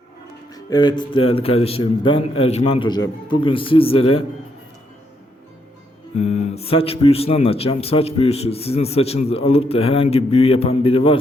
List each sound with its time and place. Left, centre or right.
0.5 s speech: centre
6.1 s speech: left